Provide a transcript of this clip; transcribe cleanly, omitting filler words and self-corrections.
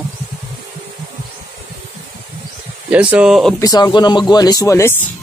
Yan, so umpisahan ko na magwalis-walis.